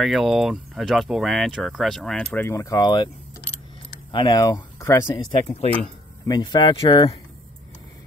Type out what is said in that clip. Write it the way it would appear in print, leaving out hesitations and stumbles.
Regular old adjustable wrench or a crescent wrench, whatever you want to call it. I know Crescent is technically a manufacturer.